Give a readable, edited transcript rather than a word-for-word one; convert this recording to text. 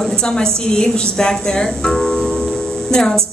It's on my CD, which is back there. They're on.